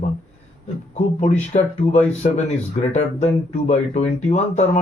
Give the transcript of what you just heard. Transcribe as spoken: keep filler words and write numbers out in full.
খুব পরিষ্কার two by seven is greater than two by twenty one তার মানে।